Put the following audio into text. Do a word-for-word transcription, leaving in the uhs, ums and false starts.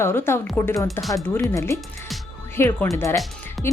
ಅವರು ತಾವು ಕೊಟ್ಟಿರುವಂತಹ ದೂರಿನಲ್ಲಿ ಹೇಳ್ಕೊಂಡಿದ್ದಾರೆ.